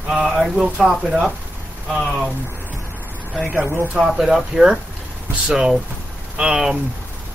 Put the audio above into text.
I will top it up. I think I will top it up here. So,